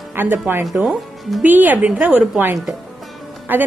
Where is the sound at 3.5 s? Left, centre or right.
Right.